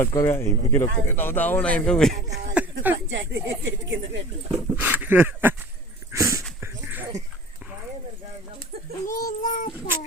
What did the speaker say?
పట్టుకోరుగా ఇంటికి ఒక్కరే నవ్వుతా ఉన్నా వెనక పోయి. పంచాయతీ చెట్టు కింద పెట్టు.